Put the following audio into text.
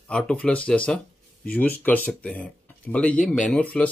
Auto flush जैसा use कर सकते हैं। मतलब ये मैनुअल फ्लश।